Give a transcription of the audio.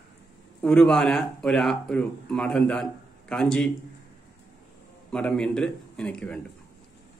உருவான ஒரு மடம்தான் காஞ்சி மடம் என்று நினைக்க வேண்டும்.